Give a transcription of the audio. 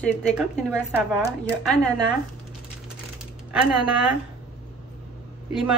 C'est comme des nouvelles saveurs. Il y a ananas, ananas, limonade.